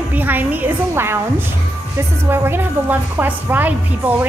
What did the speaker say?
Behind me is a lounge. This is where we're gonna have the Love Quest ride, people. We're